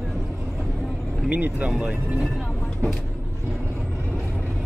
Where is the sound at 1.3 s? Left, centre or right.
Right.